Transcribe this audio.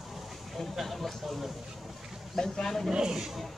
Bánh qua nó.